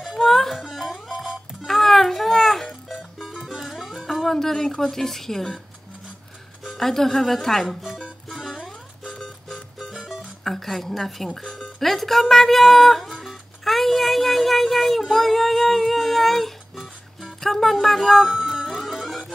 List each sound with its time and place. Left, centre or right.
0.2 s music: centre
1.1 s music: centre
1.7 s music: centre
3.2 s music: centre
4.0 s speech: centre
6.8 s speech: centre
7.9 s music: centre
9.5 s music: centre
10.4 s speech: centre
13.2 s music: centre
17.3 s speech: centre
18.3 s music: centre